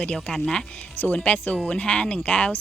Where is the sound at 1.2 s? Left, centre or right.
Left.